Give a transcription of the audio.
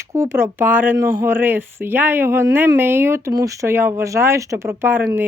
Пропареного рису. Я його не мию, тому що я вважаю, що пропарений